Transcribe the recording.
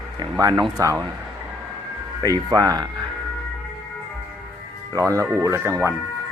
อย่างบ้านน้องสาว ตีฝ้า ร้อนละอุและกลางวัน